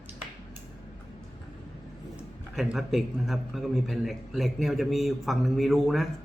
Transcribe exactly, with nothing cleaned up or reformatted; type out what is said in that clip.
แผ่นพลาสติกนะครับ แล้วก็มีแผ่นเหล็ก เหล็กเนี่ยจะมีฝั่งหนึ่งมีรูนะ